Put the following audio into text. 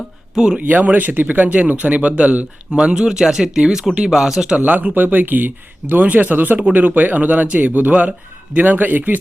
पूर यामुळे शेतीपिकांचे नुकसानीबद्दल मंजूर 423 कोटी 62 लाख रुपयेपैकी 267 कोटी रुपये अनुदानाचे बुधवार दिनांक 21.